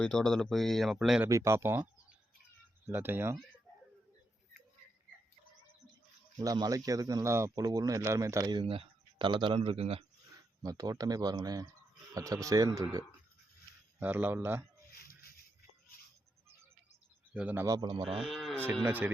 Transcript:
போய் தோட்டத்தில் போய் நம்ம பிள்ளைங்களை போய் பார்ப்போம் எல்லாத்தையும். நல்லா மழைக்கு அதுக்கு நல்லா பொழு பொழுன்னு எல்லாருமே தலையுதுங்க, தலை தலைன்னு இருக்குங்க. நம்ம தோட்டமே பாருங்களேன், பச்சை பசேல்னு இருக்குது வேறு லெவலில். இது வந்து நவாப்பழ மரம், சின்ன செடி.